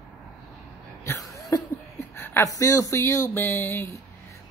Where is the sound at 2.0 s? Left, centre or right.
Left.